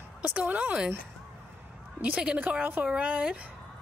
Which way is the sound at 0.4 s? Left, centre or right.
Centre.